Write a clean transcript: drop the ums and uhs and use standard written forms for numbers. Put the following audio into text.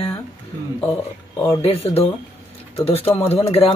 और 1.5 से 2। तो दोस्तों मधुबन ग्राम।